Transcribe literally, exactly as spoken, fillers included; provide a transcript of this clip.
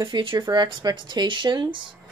The future for expectations.